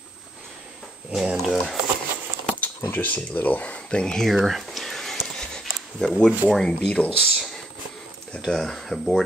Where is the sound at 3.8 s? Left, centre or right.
Centre.